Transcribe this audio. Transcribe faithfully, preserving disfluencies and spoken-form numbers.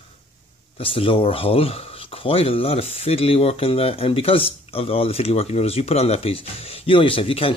That's the lower hull. Quite a lot of fiddly work in that, and because of all the fiddly work you notice you put on that piece, you know yourself, you can't.